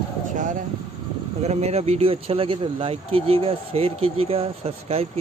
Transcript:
कुछ आ रहा है। अगर मेरा वीडियो अच्छा लगे तो लाइक कीजिएगा, शेयर कीजिएगा, सब्सक्राइब कीजिएगा।